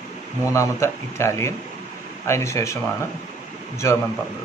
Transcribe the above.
മൂന്നാമത്തെ ഇറ്റാലിയൻ, അതിനുശേഷമാണ് ജർമ്മൻ പറഞ്ഞത്.